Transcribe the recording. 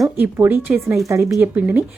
ఈ పొడి చేసిన ఈ తడి బియ్య పిండిని